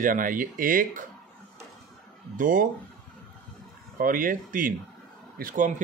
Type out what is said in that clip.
जाना है। ये 1, 2 और ये 3, इसको हम।